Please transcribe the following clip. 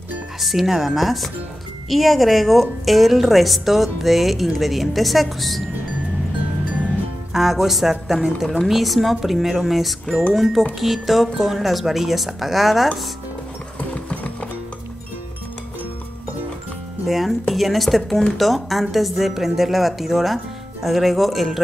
Así nada más. Y agrego el resto de ingredientes secos. Hago exactamente lo mismo. Primero mezclo un poquito con las varillas apagadas. Vean, y ya en este punto, antes de prender la batidora, agrego el